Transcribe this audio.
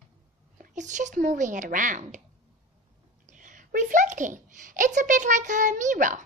It's just moving it around. Reflecting. It's a bit like a mirror.